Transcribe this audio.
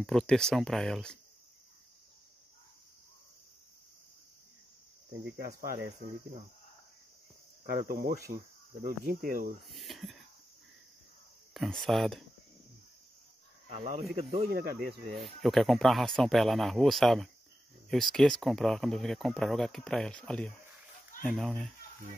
Proteção pra elas. Tem dia que elas parecem, tem dia que não. Cara, eu tô mortinho. Já deu o dia inteiro hoje. Cansado. A Laura fica doida na cabeça, velho. Eu quero comprar uma ração pra ela na rua, sabe? Eu esqueço de comprar quando eu quero comprar, jogar aqui pra elas. Ali, ó. É não, né?